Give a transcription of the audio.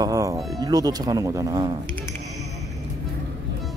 일로 도착하는 거잖아.